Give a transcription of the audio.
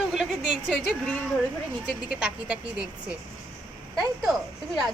ওগুলোকে দেখছে, ওই যে গ্রিল ধরে ধরে নিচের দিকে তাকিয়ে তাকিয়ে দেখছে, তাই তো? তুমি।